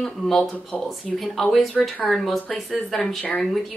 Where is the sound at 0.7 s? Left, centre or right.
Centre.